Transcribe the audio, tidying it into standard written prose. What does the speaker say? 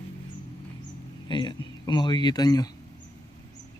Ayan, kung makikita nyo.